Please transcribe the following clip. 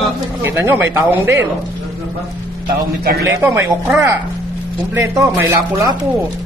Kita nyo, may taong din. Taong ni Carla. Kompleto, may okra. Kompleto, may lapu-lapu.